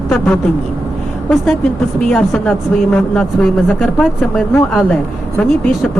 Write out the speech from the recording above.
То буде ні. Ось так він посміявся над своїми закарпатцями, ну але мені більше.